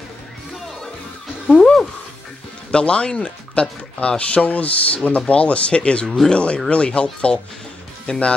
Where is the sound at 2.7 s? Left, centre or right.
Left.